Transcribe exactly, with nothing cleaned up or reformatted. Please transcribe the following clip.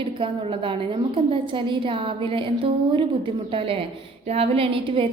എടുക്കുക എന്നുള്ളതാണ്. നമുക്കെന്താ വെച്ചാൽ ഈ രാവിലെ എന്തോ ഒരു ബുദ്ധിമുട്ടല്ലേ, രാവിലെ എണീറ്റ്.